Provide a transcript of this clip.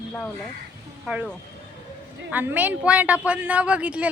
लावलाय हळू. आणि मेन पॉइंट आपण न बघितलेला.